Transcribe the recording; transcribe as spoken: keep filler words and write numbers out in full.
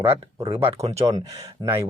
รัฐ หรือบัตรคนจนใน